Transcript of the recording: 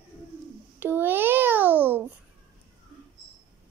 12.